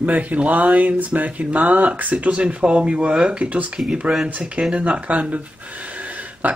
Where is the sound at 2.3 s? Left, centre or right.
Right.